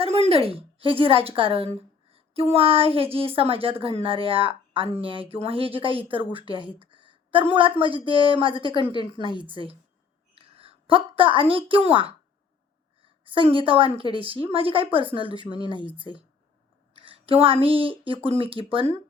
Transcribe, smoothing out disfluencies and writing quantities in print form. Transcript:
तर मंडळी, हे जी राजकारण किंवा हे जी समाजात घडणाऱ्या अन्याय किंवा हे जे काही इतर गोष्टी आहेत, तर मुळात म्हणजे ते माझं ते कंटेंट नाहीच आहे. फक्त आणि किंवा संगीता वानखेडेशी माझी काही पर्सनल दुश्मनी नाहीच आहे किंवा आम्ही एकूणमेकी पण.